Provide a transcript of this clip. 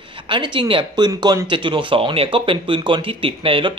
อันที่จริงเนี่ยปืนกล 7.62 เนี่ยก็เป็นปืนกลที่ติดในรถ